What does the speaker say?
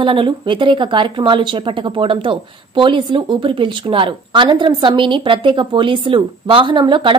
ఆందోళనలు, వ్యతిరేక కార్యక్రమాలు చేపట్టకపోవడంతో పోలీసులు ఊపిరి పీల్చుకున్నారు. అనంతరం సమ్మీని ప్రత్యేక పోలీసులు వాహనంలో కడప